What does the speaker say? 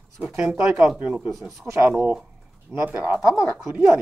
少し倦怠感というのとですね、少しなんていうか、頭がクリアに。